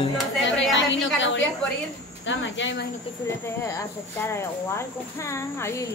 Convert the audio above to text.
No sé, pero ya me pican los pies por ir. Cama, ya me imagino que tú le aceptar o algo. Ahí.